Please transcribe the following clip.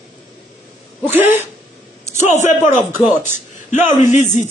Okay? So favor of God. Lord, release it.